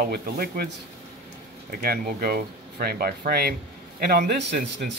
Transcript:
With the liquids, again, we'll go frame by frame. And on this instance